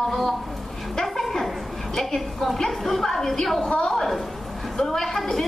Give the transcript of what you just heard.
الموضوع؟ ده second. لكن complex دول بقى بيضيعوا خالص، دول ولا حد.